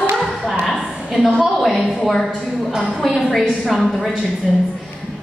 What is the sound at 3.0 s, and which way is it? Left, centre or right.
A woman's voice, centre.